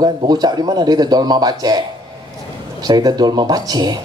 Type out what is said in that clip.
Kan berucap di mana? Dia kata Dolmabahçe. Saya kata Dolmabahçe.